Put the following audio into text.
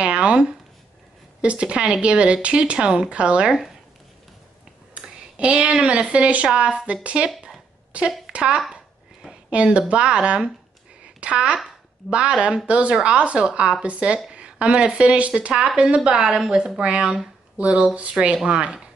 Brown, just to kind of give it a two-tone color. And I'm going to finish off the tip, top, and the bottom. Top, bottom, those are also opposite. I'm going to finish the top and the bottom with a brown little straight line.